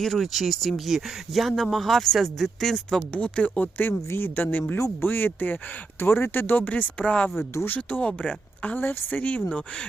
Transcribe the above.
Віруючої сім'ї. Я намагався з дитинства бути отим відданим, любити, творити добрі справи. Дуже добре. Але все рівно.